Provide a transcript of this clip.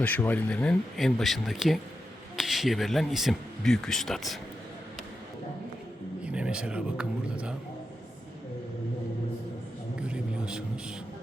Şövalyelerinin en başındaki kişiye verilen isim Büyük Üstad. Yine mesela bakın burada da görebiliyorsunuz.